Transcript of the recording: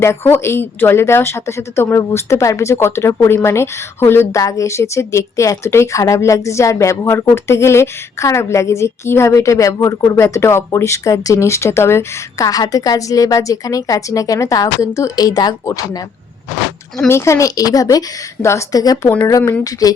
দেখো, এই জলে দেওয়ার সাথে সাথে তোমরা বুঝতে পারবে যে কতটা পরিমাণে হলুদ দাগ এসেছে। দেখতে এতটাই খারাপ লাগছে যে আর ব্যবহার করতে গেলে খারাপ লাগে যে কিভাবে এটা ব্যবহার করবো, এতটা অপরিষ্কার জিনিসটা। তবে হাতে কাচলে বা যেখানেই কাচি না কেন তাও কিন্তু এই দাগ ওঠে না। আমি এখানে এইভাবে 10 থেকে 15 মিনিট।